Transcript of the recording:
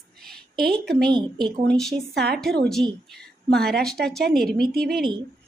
1 मे 1960 रोजी महाराष्ट्राच्या निर्मितीवेळी.